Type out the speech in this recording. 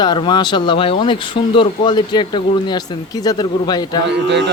আর মাশাআল্লাহ ভাই, অনেক সুন্দর কোয়ালিটির একটা গরু নিয়ে আসছেন। কি জাতের গরু ভাই এটা? এটা একটা